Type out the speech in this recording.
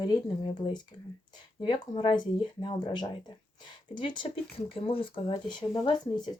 Рідними і близькими. Ні в якому разі їх не ображайте. Підвівши підсумки, можу сказати, що на весь місяць.